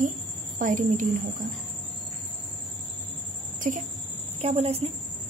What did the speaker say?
Pyrimidine होगा। ठीक है, क्या बोला इसने?